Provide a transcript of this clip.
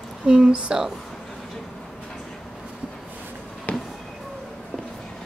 흰.